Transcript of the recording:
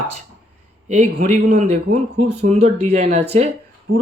এই ঘুড়িগুলো দেখুন, খুব সুন্দর ডিজাইন আছে। পুরো।